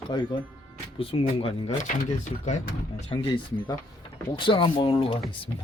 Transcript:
이건 무슨 공간인가요? 잠겨 있을까요? 네, 잠겨 있습니다. 옥상 한번 올라가겠습니다.